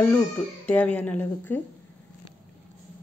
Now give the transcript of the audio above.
கல் உப்பு தேவையான அளவுக்கு.